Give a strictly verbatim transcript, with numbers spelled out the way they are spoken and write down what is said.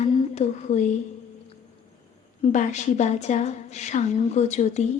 ক্লান্ত হয়ে। বাঁশি বাজা সাঙ্গ যদি।